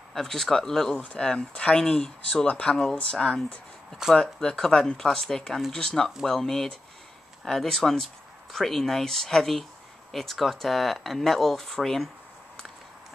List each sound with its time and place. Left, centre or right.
0.1 s speech: centre